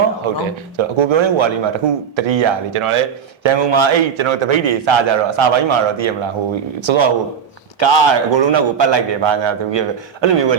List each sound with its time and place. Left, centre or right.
0.2 s a man's voice: right